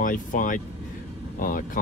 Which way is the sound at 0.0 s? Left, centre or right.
Left.